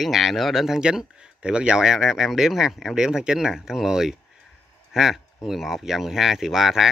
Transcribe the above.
Ngày nữa đến tháng 9 thì bắt đầu em đếm ha, em đếm tháng 9 nè, tháng 10 ha, tháng 11 và 12 thì 3 tháng.